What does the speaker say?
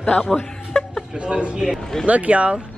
That one. Look, you all.